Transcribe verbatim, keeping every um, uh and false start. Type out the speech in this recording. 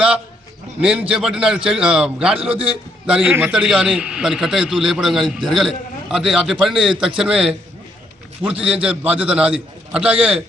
నేను చేపట్టిన గాడిదలోది దానికి మత్తడి కానీ దాని కట్ట ఎత్తు లేపడం కానీ జరగలే. అటు అటు పనిని తక్షణమే పూర్తి చేయించే బాధ్యత నాది. అట్లాగే.